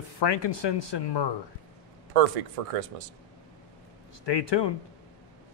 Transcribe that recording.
Frankincense and myrrh. Perfect for Christmas. Stay tuned.